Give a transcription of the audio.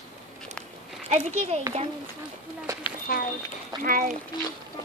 आज के को एक्जाम?